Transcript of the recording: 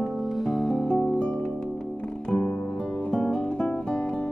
(no speech)